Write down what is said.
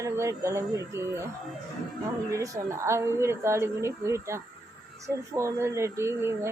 பேர் கிளம்பியிருக்கீங்க அப்படின்னு சொல்லி சொன்னான். அவன் வீடு காலி பண்ணி போயிட்டான். செல்ஃபோனு இல்லை, டிவி.